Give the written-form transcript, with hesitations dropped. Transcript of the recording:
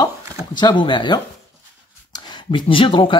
Donc انتبهوا معايا، بغيت نجي دروكا.